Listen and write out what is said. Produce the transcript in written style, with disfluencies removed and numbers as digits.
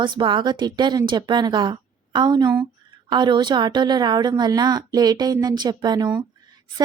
బాగా తిట్టారని చెప్పానుగా. అవును, ఆ రోజు ఆటోలో రావడం వలన లేట్ అయిందని చెప్పాను.